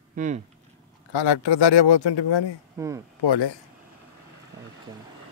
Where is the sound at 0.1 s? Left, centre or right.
Centre.